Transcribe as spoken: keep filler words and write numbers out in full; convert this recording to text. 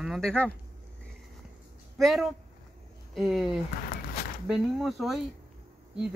Nos dejaba. Pero eh, venimos hoy y